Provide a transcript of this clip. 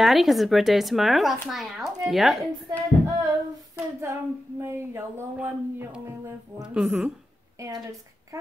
Daddy, because his birthday is tomorrow. Cross mine out. Yeah. Instead of my yellow one, you only live once. Mm-hmm. And it's kind